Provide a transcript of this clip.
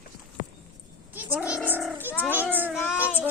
Kich, kich, kich, kich.